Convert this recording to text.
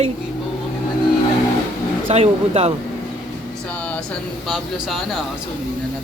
Uwi pa po kami Manila. Saan kayo pupunta? Sa San Pablo sana, kaso hindi na.